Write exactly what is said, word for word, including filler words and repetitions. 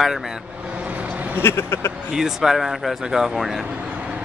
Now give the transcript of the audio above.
Spider-Man. He's a Spider-Man of Fresno, California.